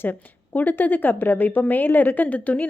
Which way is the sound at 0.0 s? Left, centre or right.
Left.